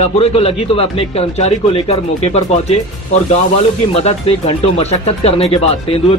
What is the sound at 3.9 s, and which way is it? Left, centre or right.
A man's voice, centre.